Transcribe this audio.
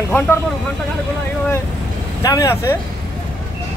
ঘন্টার পর ঘন্টা গাড়িগুলো এইভাবে জামে আছে।